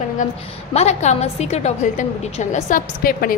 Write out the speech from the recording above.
பண்ணுங்கள். மறக்காமல் Secret of Health and Beauty சேனலை சப்ஸ்கிரைப் பண்ணி.